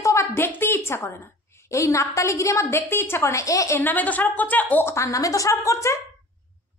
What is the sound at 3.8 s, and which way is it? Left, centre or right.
A woman's voice, left.